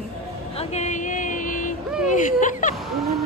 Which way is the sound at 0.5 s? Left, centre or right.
Left.